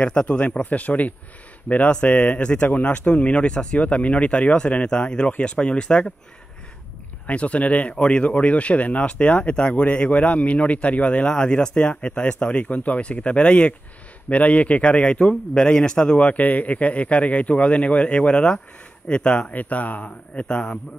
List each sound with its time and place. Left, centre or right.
0.0 s speech: left
2.3 s speech: left
2.7 s speech: left
7.2 s speech: left
12.6 s speech: left